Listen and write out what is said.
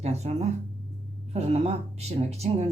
Sonra fırınıma pişirmek için.